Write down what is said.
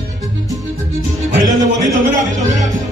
Bailando bonito, mira.